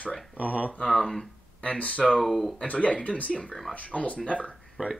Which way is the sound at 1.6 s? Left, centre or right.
Left.